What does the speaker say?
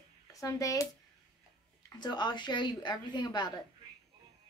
Some days. So I'll show you everything about it.